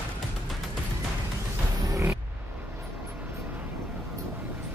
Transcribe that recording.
(no speech)